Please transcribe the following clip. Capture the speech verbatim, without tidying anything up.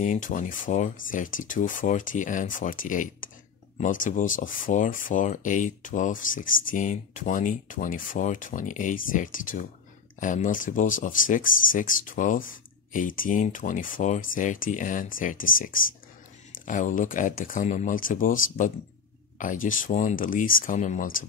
twenty-four, thirty-two, forty, and forty-eight. Multiples of four, four, eight, twelve, sixteen, twenty, twenty-four, twenty-eight, thirty-two. And multiples of six, six, twelve, eighteen, twenty-four, thirty, and thirty-six. I will look at the common multiples, but I just want the least common multiple.